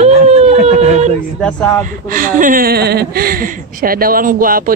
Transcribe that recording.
Sinasabi ko na. Siya daw ang gwapo.